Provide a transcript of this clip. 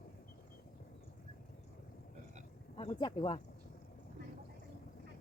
ปากมันเจี๊ยกดีกว่า